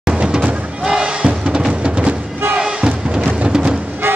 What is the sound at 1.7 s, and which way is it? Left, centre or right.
Music, right.